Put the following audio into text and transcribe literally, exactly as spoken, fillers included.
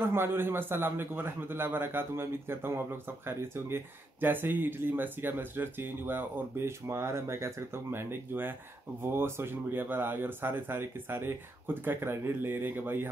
रहमान रहीम। अस्सलाम वालेकुम रहमतुल्लाहि वबरकातुहू। मैं उम्मीद करता हूँ आप लोग सब खैरियत से होंगे। जैसे ही इटली एम्बेसी का एम्बेसडर चेंज हुआ और बेशुमार मैं कह सकता हूँ मैंडिक जो है वो सोशल मीडिया पर आ गए और सारे सारे के सारे खुद का क्रेडिट ले रहे हैं कि भाई।